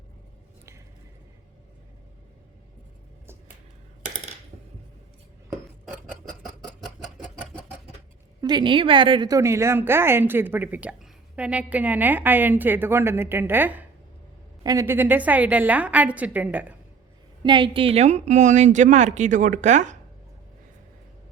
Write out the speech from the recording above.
ഇതിനി വേറൊരു തുണിയിൽ നമുക്ക് അയൺ ചെയ്ത് പിടിപ്പിക്കാം. നെക്ക് ഞാൻ അയൺ ചെയ്ത് കൊണ്ടുവന്നിട്ടുണ്ട്. എന്നിട്ട് ഇതിന്റെ സൈഡെല്ലാം അടിച്ചിട്ടുണ്ട്. നൈറ്റിയിലും 3 ഇഞ്ച് മാർക്ക് ചെയ്ത് കൊടുക്കുക.